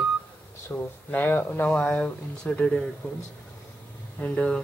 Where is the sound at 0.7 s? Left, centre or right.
Left.